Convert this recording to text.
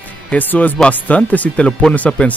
Eso es bastante si te lo pones a pensar.